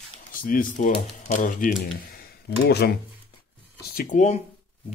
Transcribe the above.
Свидетельство о рождении. Ложим стекло.